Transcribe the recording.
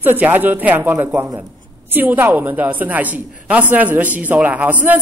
这假设就是太阳光的光能进入到我们的生态系，然后生产者就吸收了。好，生产。